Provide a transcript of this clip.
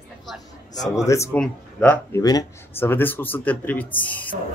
Să vedeți cum, da? E bine? Să vedeți cum suntem primiți.